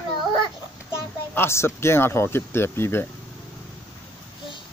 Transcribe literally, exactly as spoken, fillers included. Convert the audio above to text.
A sep ke nga tho kit te pi be.